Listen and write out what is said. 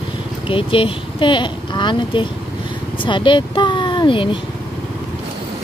Cái chị thế à nó chị xả đê ta này nè.